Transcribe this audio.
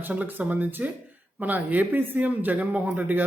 పెన్షన్లకు సంబంధించి మన ఏపీ సీఎం జగన్మోహన్ రెడ్డి గారు.